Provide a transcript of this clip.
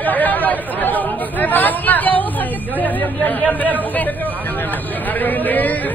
Sakit ya Allah, sakit. Diam, diam, diam, diam. Oke. Hari ini.